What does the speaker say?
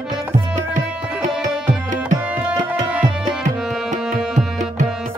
(no speech)